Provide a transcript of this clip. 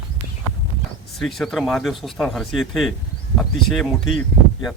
श्री क्षेत्र महादेव संस्थान हर्षी येथे अतिशय मोठी यात्रा.